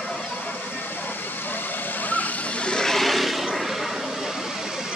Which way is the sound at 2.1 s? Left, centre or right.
Left.